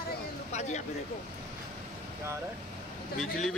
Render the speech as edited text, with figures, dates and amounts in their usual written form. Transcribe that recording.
पाजी यहाँ पे देखो। क्या आ रहा है? बिजली।